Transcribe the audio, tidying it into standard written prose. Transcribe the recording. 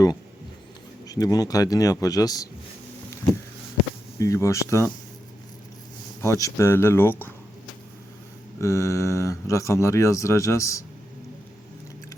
Şimdi bunun kaydını yapacağız. İlk başta patch bl log rakamları yazdıracağız.